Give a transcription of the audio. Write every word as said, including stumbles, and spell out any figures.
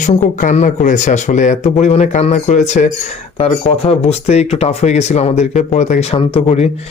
অসংখ্য কান্না করেছে, আসলে এত পরিমাণে কান্না করেছে, তার কথা বুঝতেই একটু টাফ হয়ে গেছিল আমাদেরকে। পরে তাকে শান্ত করি।